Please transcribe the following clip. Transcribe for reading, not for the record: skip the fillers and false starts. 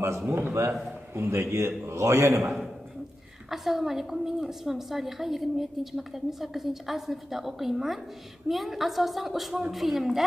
Mazmun va undagi g'oya nima? Assalomu alaykum, mening ismim Soliha, 27-maktabning 8-A sinfida o'qiyman. Men asosan ushbu multfilmda.